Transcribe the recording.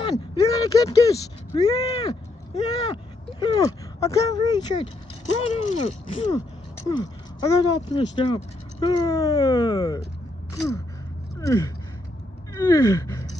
You gotta get this! Yeah! Yeah! I can't reach it! I got Optimus down.